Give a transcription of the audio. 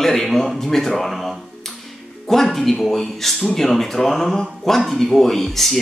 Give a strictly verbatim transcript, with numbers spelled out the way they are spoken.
Parleremo di metronomo. Quanti di voi studiano metronomo? Quanti di voi si